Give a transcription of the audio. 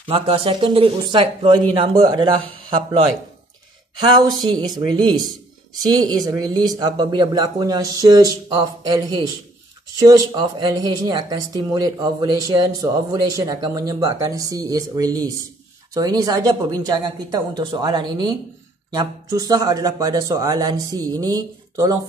Maka secondary oocyte ploidy number adalah haploid. How C is released? C is released apabila berlakunya surge of LH. Surge of LH ni akan stimulate ovulation. So ovulation akan menyebabkan C is released. So ini sahaja perbincangan kita untuk soalan ini. Yang susah adalah pada soalan C ini. Tolong.